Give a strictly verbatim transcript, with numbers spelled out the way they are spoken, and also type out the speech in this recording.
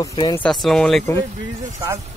Friends, আসসালামু আলাইকুম।